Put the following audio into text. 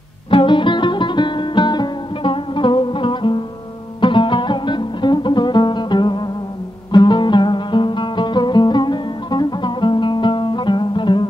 (no speech)